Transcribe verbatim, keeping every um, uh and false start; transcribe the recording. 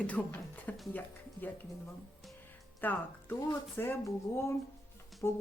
Думаєте, як, як він вам? Так, то це було.